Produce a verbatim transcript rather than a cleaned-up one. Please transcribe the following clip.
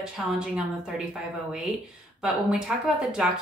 Challenging on the thirty-five oh eight, but when we talk about the document